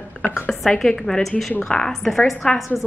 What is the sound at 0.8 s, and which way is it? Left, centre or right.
Speech, centre.